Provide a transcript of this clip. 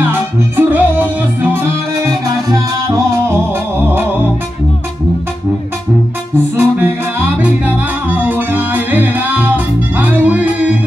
Su rostro mal callado, su negra mirada, un aire le daba al.